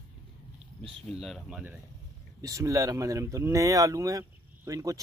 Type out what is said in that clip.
बिस्मिल्लाहिर्रहमानिर्रहीम, बिस्मिल्लाहिर्रहमानिर्रहीम। तो नए आलू हैं तो इनको।